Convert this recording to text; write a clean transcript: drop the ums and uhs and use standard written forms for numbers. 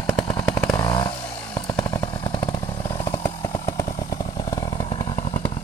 (no speech)